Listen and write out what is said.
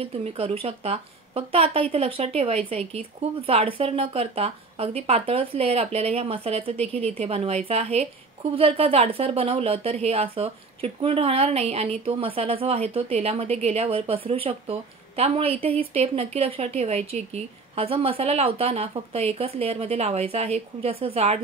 तुम्ही करू शकता. फक्त आता इथे लक्षात ठेवायचं आहे की खूप जाडसर न करता अगदी पातळच लेअर आपल्याला ह्या मसाल्याचं देखील इथे बनवायचं आहे. खूप जर का जाडसर बनवलं तर हे असं चिटकून राहणार नाही आणि तो मसाला जो आहे तो तेलामध्ये गेल्यावर पसरू शकतो. त्यामुळे इथे ही स्टेप नक्की लक्षात ठेवायची की हा जो मसाला लावताना फक्त एकच लेअरमध्ये लावायचा आहे, खूप जास्त जाड.